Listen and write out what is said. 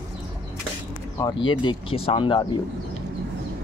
और ये देखिए शानदार व्यू।